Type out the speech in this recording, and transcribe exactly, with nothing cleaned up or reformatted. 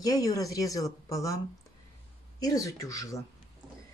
Я ее разрезала пополам и разутюжила.